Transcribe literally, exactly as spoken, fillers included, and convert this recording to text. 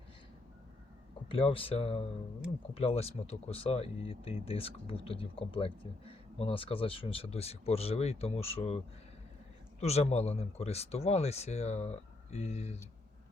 Куплявся, ну, куплялась мотокоса, і той диск був тоді в комплекті. Можна сказати, що він ще до сих пор живий, тому що дуже мало ним користувалися і.